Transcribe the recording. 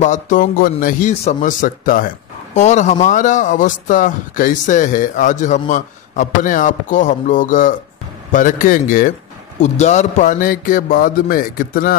बातों को नहीं समझ सकता है। और हमारा अवस्था कैसे है, आज हम अपने आप को हम लोग परखेंगे। उद्धार पाने के बाद में कितना